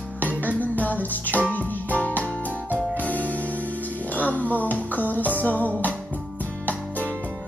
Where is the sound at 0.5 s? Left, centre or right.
Left.